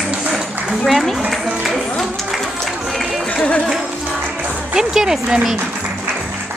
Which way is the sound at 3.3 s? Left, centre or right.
Left.